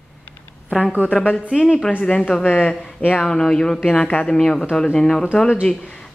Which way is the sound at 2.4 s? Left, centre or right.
Left.